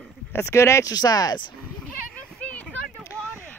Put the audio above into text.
That's good exercise. You can't even see, it's underwater.